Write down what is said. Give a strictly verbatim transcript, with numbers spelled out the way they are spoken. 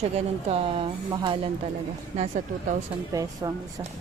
Siya ganun ka mahalan talaga. Nasa two thousand peso ang isa.